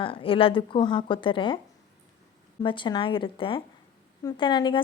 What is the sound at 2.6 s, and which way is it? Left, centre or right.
A woman's voice, centre.